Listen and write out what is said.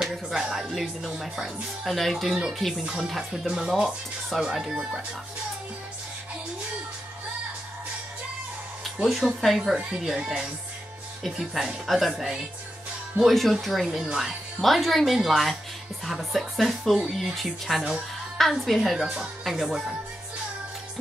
Biggest regret, like losing all my friends, and I do not keep in contact with them a lot, so I do regret that. What's your favourite video game? If you play any. I don't play any. What is your dream in life? My dream in life is to have a successful YouTube channel and to be a hairdresser and get a boyfriend.